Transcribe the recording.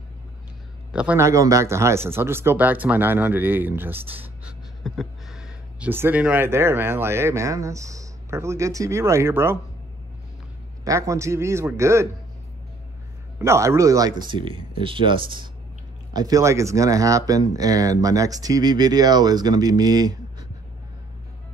Definitely not going back to Hisense. I'll just go back to my 900E and just sitting right there, man. Like, hey, man, that's perfectly good TV right here, bro. Back when TVs were good. But no, I really like this TV. It's just, I feel like it's gonna happen, and my next TV video is gonna be me.